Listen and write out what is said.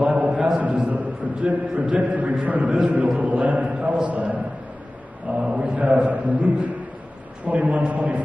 Bible passages that predict the return of Israel to the land of Palestine. We have Luke 21:24.